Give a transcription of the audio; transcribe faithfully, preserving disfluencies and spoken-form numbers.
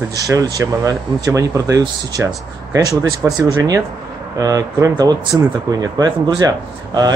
Дешевле, чем, она, ну, чем они продаются сейчас. Конечно, вот этих квартир уже нет. Кроме того, цены такой нет. Поэтому, друзья,